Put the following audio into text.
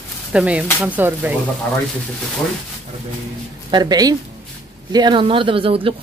تمام، 45. برضك عرايس يا ست الكل. 40. 40. ليه أنا النهارده بزود لكم؟